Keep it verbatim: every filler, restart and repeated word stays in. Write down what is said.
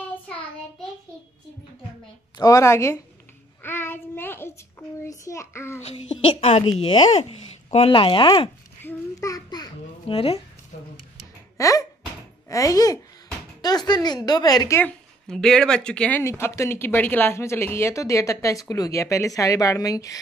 स्वागत है फिर वीडियो में। और आगे आज मैं स्कूल से आ गई। आ गई है। कौन लाया? हम पापा। अरे हैं आएगी। दोस्तों दोपहर के डेढ़ बज चुके हैं। निक्की अब तो निक्की बड़ी क्लास में चली गई है, तो देर तक का स्कूल हो गया। पहले साढ़े बारह में ही।